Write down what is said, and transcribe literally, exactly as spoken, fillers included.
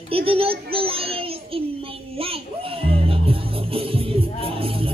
You do not the liars in my life.